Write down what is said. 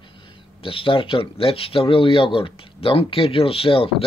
The starter, that's the real yogurt. Don't kid yourself.